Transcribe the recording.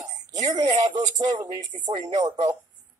You're going to have those clover leaves before you know it, bro.